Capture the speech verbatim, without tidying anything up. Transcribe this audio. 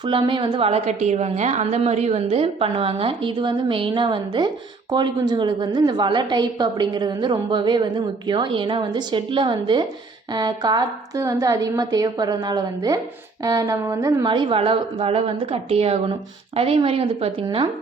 ஃபுல்லாமே வந்து வலை கட்டிடுவாங்க. அந்த மாதிரி வந்து பண்ணுவாங்க. இது வந்து மெயினாக வந்து கோழி குஞ்சுங்களுக்கு வந்து இந்த வலை டைப் அப்படிங்கிறது வந்து ரொம்பவே வந்து முக்கியம். ஏன்னா வந்து ஷெட்டில் வந்து காற்று வந்து அதிகமாக தேவைப்படுறதுனால வந்து நம்ம வந்து இந்த மாதிரி வலை வலை வந்து கட்டியே ஆகணும். அதே மாதிரி வந்து பார்த்திங்கன்னா.